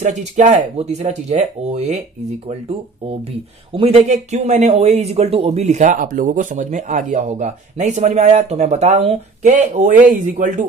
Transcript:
चीज क्या है? वो तीसरा चीज है OA is equal to OB। उम्मीद है कि क्यों मैंने OA is equal to OB लिखा आप लोगों को समझ में आ गया होगा। नहीं समझ में आया तो मैं बताऊं कि OA is equal to